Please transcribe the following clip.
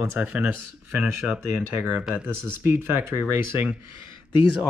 Once I finish up the Integra, but this is Speedfactory Racing. These